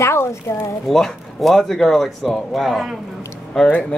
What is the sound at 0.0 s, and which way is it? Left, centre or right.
Speech, left.